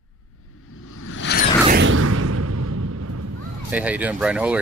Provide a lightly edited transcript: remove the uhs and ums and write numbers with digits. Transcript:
Hey, how you doing? Brian Hoeller